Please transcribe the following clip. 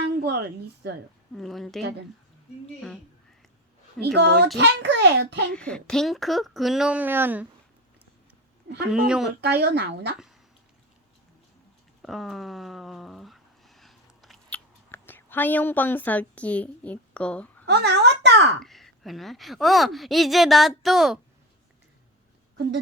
걸 있어요. 뭔데? 짜잔. 이게 이거 뭐지? 탱크예요, 탱크. 탱크? 그러면 한번 공룡. 볼까요? 나오나? 화염방사기 이거. 어, 나왔다. 그래? 이제 나도. 근데.